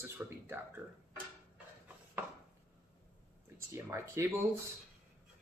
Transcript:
This is for the adapter. HDMI cables.